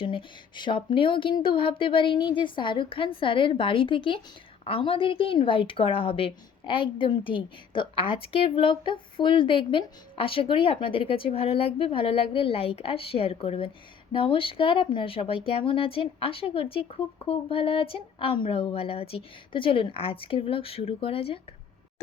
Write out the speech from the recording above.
জন্যে। স্বপ্নেও কিন্তু ভাবতে পারিনি যে শাহরুখ খান স্যারের বাড়ি থেকে আমাদেরকে ইনভাইট করা হবে। একদম ঠিক। তো আজকের ব্লগটা ফুল দেখবেন, আশা করি আপনাদের কাছে ভালো লাগবে। ভালো লাগলে লাইক আর শেয়ার করবেন। নমস্কার, আপনারা সবাই কেমন আছেন? আশা করছি খুব খুব ভালো আছেন, আমরাও ভালো আছি। তো চলুন আজকের ব্লগ শুরু করা যাক।